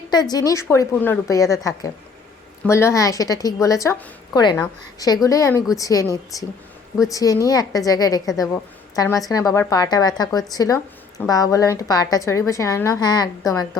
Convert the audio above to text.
প্রত্যেকটা জিনিস পরিপূর্ণরূপে যাতে থাকে। বললো হ্যাঁ সেটা ঠিক বলেছ, করে নাও। সেগুলোই আমি গুছিয়ে নিচ্ছি, গুছিয়ে নিয়ে একটা জায়গায় রেখে দেবো। তার মাঝখানে বাবার পাটা ব্যথা করছিল, বাবা বললো আমি একটু পাটা ছড়িয়ে বসে। আমি বললাম হ্যাঁ একদম একদম।